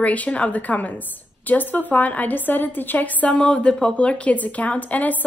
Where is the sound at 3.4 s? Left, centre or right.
Centre.